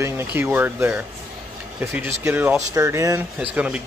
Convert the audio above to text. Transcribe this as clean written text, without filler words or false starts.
Being the key word there. If you just get it all stirred in, it's going to be